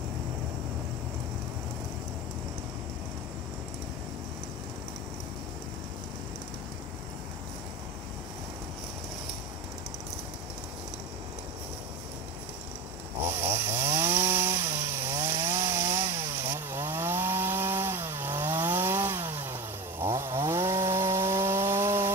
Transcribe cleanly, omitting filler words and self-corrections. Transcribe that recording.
(no speech)